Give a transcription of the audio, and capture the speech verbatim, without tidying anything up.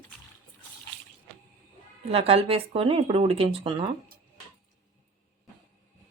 ఇలా కలిపేసుకొని ఇప్పుడు ఉడికించుకుందాం.